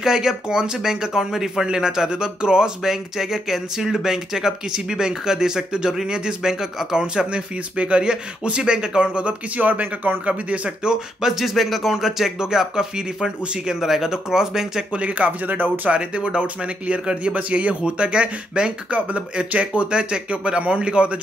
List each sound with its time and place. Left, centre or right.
0.0 s a man's voice: centre
9.6 s speech: right
10.8 s a man's voice: centre
13.7 s a man's voice: centre
14.9 s speech: right
15.9 s speech: right